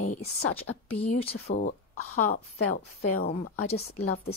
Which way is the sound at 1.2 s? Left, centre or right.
Left.